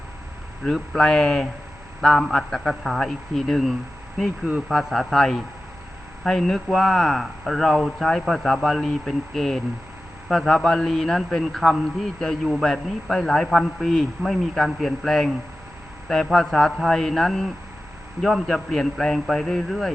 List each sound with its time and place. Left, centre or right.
0.6 s speech: centre